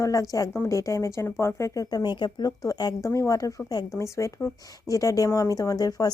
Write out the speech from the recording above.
লাগছে, একদম ডে টাইমের জন্য পারফেক্ট একটা মেকআপ লুক। তো একদমই ওয়াটারপ্রুফ, একদমই সোয়েটপ্রুফ, যেটা ডেমো আমি তোমাদের ফার্স্ট।